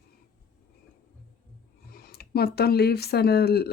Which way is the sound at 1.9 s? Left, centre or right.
Left.